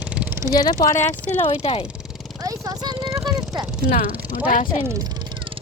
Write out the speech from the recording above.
যেটা পরে আসছিল ওইটাই। ওই শ্মশানের ওখানেরটা? না, ওটা আসেনি।